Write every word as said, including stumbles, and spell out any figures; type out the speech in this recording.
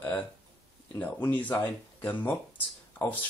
äh, in der Uni sein, gemobbt, aufs